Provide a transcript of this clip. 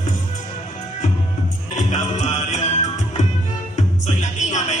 Soy latinoamericano.